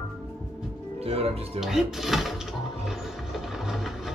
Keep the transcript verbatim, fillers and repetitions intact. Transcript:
Dude, I'm just doing it.